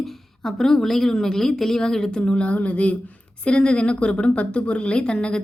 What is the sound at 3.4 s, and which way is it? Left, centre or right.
A woman's voice, left.